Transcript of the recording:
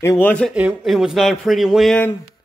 It was not a pretty win.